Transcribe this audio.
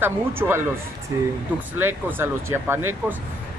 Mucho a los tuxtlecos, a los chiapanecos.